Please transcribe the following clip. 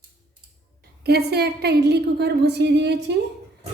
গ্যাসে একটা ইডলি কুকার বসিয়ে দিয়েছি।